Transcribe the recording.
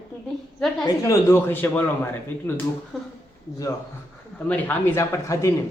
કેટલું દુઃખ હશે બોલો મારે, કેટલું દુઃખ. જો તમારી હામી ઝાપટ ખાધી ને.